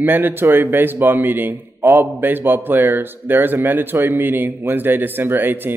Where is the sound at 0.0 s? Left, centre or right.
Right.